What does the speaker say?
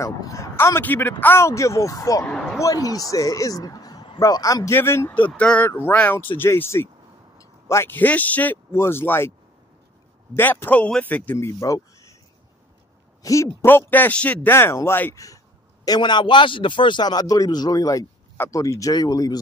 I'm gonna keep it. I don't give a fuck what he said. Bro, I'm giving the third round to JC. Like, his shit was like that prolific to me, bro. He broke that shit down. Like, and when I watched it the first time, I thought he was really like, I thought he genuinely was.